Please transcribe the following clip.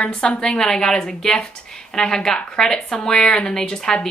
Something that I got as a gift and I had got credit somewhere and then they just had the